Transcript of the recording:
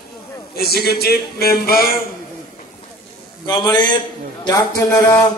Executive Member, Comrade Doctor Nara.